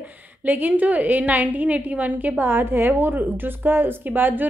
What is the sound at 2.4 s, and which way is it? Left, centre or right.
A woman's voice, right.